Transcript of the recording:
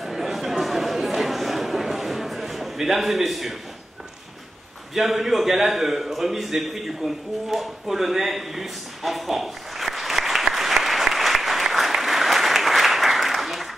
Mesdames et messieurs, bienvenue au gala de remise des prix du concours Polonais illustre en France.